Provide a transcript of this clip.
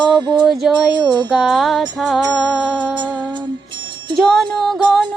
তব জয় গাথা। জনগণ।